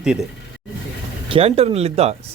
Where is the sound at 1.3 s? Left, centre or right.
Right.